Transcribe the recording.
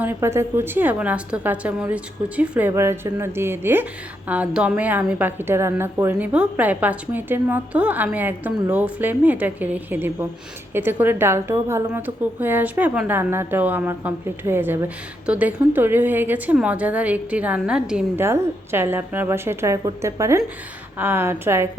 ধনেপাতা কুচি এবং আস্ত কাঁচামরিচ কুচি ফ্লেভারের জন্য দিয়ে দিয়ে দমে আমি বাকিটা রান্না করে নিব। প্রায় 5 মিনিটের মতো আমি একদম লো ফ্লেমে এটাকে রেখে দিব। এতে করে ডালটাও ভালো মতো কুক হয়ে আসবে এবং রান্নাটাও আমার কমপ্লিট হয়ে যাবে। তো দেখুন তৈরি হয়ে গেছে মজাদার একটি রান্না ডিম ডাল। চাইলে আপনার বাসায় ট্রাই করতে পারেন। ট্রাই।